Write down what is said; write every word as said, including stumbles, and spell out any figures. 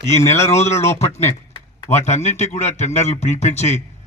ఈ నెల రోజుల లోపట్నే వాటన్నింటికి కూడా టెండర్లు పిలిపించి.